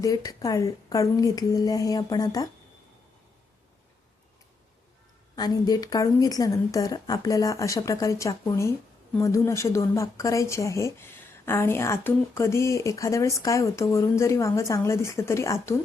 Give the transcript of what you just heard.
देठ काढून घेतलेले आहे आपण आता. आणि देठ काढून घेतल्यानंतर आपल्याला अशा प्रकारे चाकूने मधून असे दोन भाग करायचे आहे. आणि आतून कधी एखाद्या वेळेस काय होतं, वरून जरी वांगं चांगलं दिसलं तरी आतून.